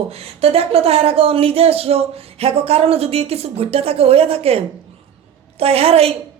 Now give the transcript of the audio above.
তো দেখলো তো হেরা নিজস্ব হ্যাঁ কারণে যদি কিছু ঘুরতে থাকে হয়ে থাকে, তো হেরাই।